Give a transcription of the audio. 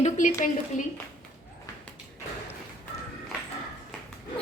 पेंडुकली पेंडुकली.